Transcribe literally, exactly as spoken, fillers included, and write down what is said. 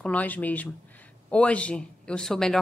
Com nós mesmos. Hoje eu sou melhor.